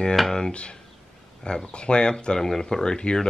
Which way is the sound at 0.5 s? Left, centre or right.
Left.